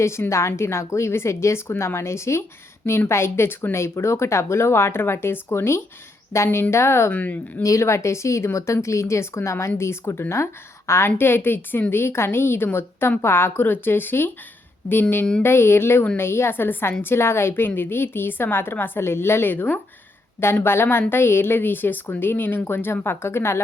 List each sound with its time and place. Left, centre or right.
0.0 s speech: left
7.1 s speech: left
7.6 s speech: left
15.4 s speech: left